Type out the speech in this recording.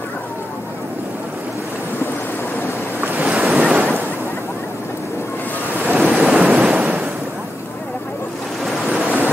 (no speech)